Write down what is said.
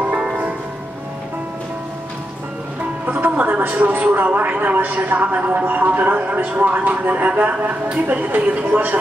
وتضمن مشروع صورة واحدة ورشة عمل ومحاضرات لمجموعة من الآباء في بلدية قوى.